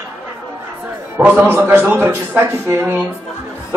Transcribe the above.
Просто нужно каждое утро чесать их, и они.